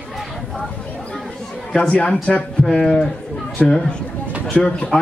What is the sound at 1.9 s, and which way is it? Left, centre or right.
Speech, left.